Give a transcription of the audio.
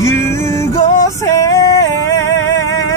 그곳에.